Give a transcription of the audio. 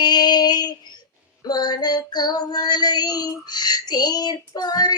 மனக்கவலை தீர்ப்பார்.